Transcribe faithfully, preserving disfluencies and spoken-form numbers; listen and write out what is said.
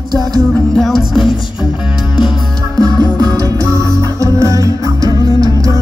Staggering down State Street, running against the light, running and running.